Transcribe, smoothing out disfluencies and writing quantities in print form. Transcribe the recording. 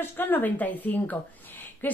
Que